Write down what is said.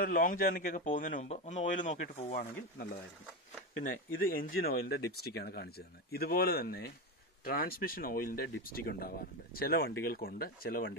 ഒരു ലോങ് ജേർണിക്കൊക്കെ പോകുന്നതിന് മുമ്പ് ഒന്ന് ഓയിൽ നോക്കിയിട്ട് പോവുകയാണെങ്കിൽ നല്ലതായിരിക്കും. പിന്നെ ഇത് എഞ്ചിൻ ഓയിലിന്റെ ഡിപ്സ്റ്റിക്കാണ് കാണിച്ചു തന്നത്. ഇതുപോലെ തന്നെ ട്രാൻസ്മിഷൻ ഓയിലിന്റെ ഡിപ്സ്റ്റിക് ഉണ്ടാവാറുണ്ട്. ചില വണ്ടികൾക്കുണ്ട്, ചില വണ്ടികൾ.